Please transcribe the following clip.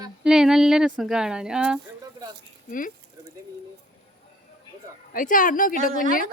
അല്ലേ, നല്ല രസം കാണാൻ. ആ. അത് ചാടി നോക്കിട്ടോ കുഞ്ഞ്.